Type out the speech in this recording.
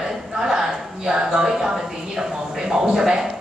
Nói là nhờ gửi cho bệnh viện Nhi Đồng 1 để mổ cho bé.